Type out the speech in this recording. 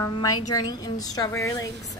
My journey in Strawberry Lakes.